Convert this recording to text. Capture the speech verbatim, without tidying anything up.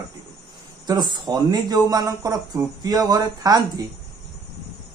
ତେଣୁ ଶନି ଯୋଉମାନଙ୍କର ତୃତୀୟ ଘରେ ଥାଆନ୍ତି।